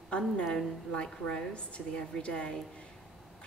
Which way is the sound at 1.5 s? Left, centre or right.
Left.